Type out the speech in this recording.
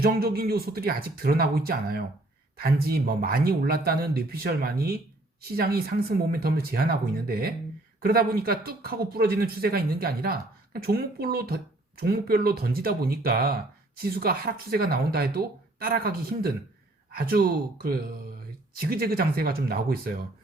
부정적인 요소들이 아직 드러나고 있지 않아요. 단지 뭐 많이 올랐다는 뇌피셜만이 시장이 상승 모멘텀을 제한하고 있는데 그러다 보니까 뚝 하고 부러지는 추세가 있는 게 아니라 그냥 종목별로 던지다 보니까 지수가 하락 추세가 나온다 해도 따라가기 힘든 아주 그 지그재그 장세가 좀 나오고 있어요.